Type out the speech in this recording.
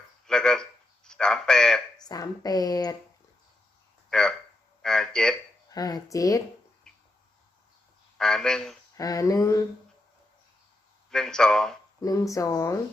แล้วก็ 38 38 ครับ 57 57 51 51 12 12